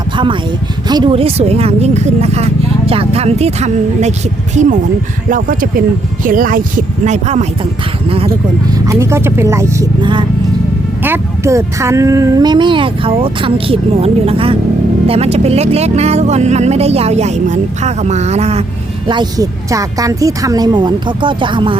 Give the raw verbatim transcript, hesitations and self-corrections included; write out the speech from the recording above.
ผ้าไหมให้ดูได้สวยงามยิ่งขึ้นนะคะ จากทำที่ทำในขิดที่หมอน เราก็จะเป็นเห็นลายขิดในผ้าไหมต่างๆนะคะ ทุกคน อันนี้ก็จะเป็นลายขิดนะคะ แอดเกิดทันแม่ๆเขาทำขิดหมอนอยู่นะคะ แต่มันจะเป็นเล็กๆนะทุกคนมันไม่ได้ยาวใหญ่เหมือนผ้าขาวม้านะคะ ลายขิดจากการที่ทำในหมอนเขาก็จะเอามา